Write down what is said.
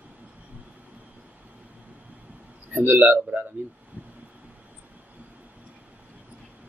الحمد لله رب العالمين.